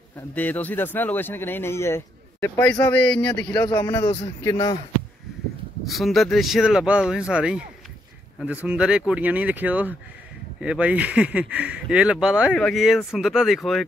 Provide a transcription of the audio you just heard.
ते तुसें दस्सना लोकेशन कनेही नेही ऐ। ते भाई साहब, एह् इ'यां दिक्खी लैओ सामनै तुस, किन्ना सुंदर दृश्य ते लब्भा दा तुसें सारें गी। ते सुंदर एह् कुड़ियां निं दिक्खेओ तुस, एह् भाई एह् लब्भा दा ऐ, बाकी एह् सुंदरता दिक्खो, एह्।